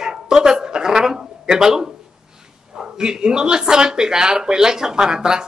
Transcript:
Todas agarraban el balón y no le saben pegar, pues la echan para atrás.